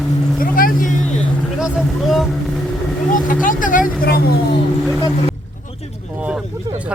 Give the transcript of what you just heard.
들어가야지. 들어가서 물어. 뭐 가까운 데 가야지 그러면. 일단.